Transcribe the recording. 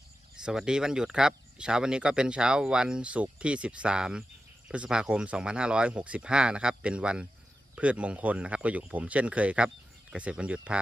สวัสดีวันหยุดครับ เช้าวันนี้ก็เป็นเช้าวันศุกร์ที่ 13 พฤษภาคม 2565 นะครับ เป็นวันพืชมงคลนะครับ ก็อยู่กับผมเช่นเคยครับ เกษตรวันหยุดพา